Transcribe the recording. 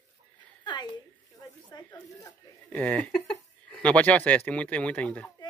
Aí, vai sair todo da frente. É. Não pode tirar o excesso, tem muito, tem muito ainda.